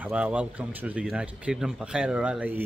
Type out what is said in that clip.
Welcome to the United Kingdom. Pakhair Ali.